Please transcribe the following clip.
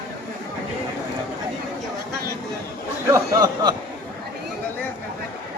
อันนี้ไม่เกี่ยวกับค่าเงินเดือน คนละเรื่องกันนะ